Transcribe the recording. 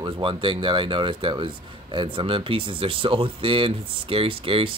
Was one thing that I noticed that was, and some of the pieces are so thin, it's scary, scary,